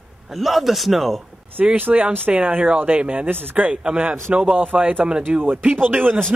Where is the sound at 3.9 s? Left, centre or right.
Right.